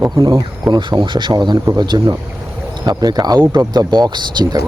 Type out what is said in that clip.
কখনো কোনো সমস্যার সমাধান করবার জন্য আপনাকে out of the box চিন্তা।